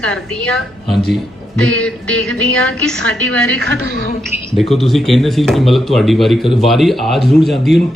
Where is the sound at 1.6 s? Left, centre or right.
Centre.